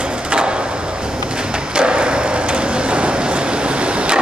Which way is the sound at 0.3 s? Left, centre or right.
Right.